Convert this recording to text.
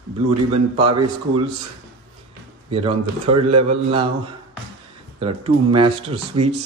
Blue Ribbon Poway Schools. We are on the third level now. There are two master suites.